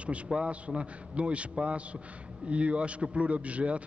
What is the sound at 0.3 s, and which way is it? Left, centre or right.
A man's voice, right.